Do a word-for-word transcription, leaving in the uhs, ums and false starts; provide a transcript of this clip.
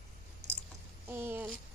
And